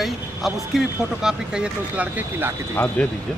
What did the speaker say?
अब उसकी भी फोटोकॉपी कहिए तो उस लड़के की ला के दीजिए। हाँ दे दीजिए।